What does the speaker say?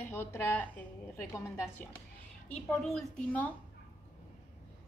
Es otra recomendación. Y por último,